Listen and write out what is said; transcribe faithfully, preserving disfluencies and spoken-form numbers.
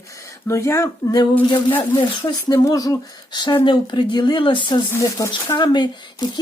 Но я не уявля... не, щось не можу, ще не оприділилася з ниточками, які.